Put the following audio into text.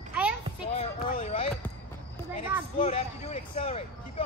I have 6 Sawyer early, right? And explode. After you do it, accelerate. Keep going.